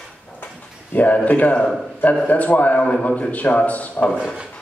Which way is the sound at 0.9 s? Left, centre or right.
Left.